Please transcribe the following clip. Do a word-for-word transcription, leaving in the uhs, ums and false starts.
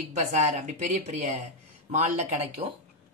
Big பஜார் அப்படி பெரிய பெரிய மாலில் கிடைக்கும்.